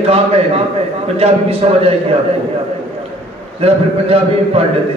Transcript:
काम है, पंजाबी भी समझ आएगी आपको। जरा फिर पंजाबी भी पढ़ लेते।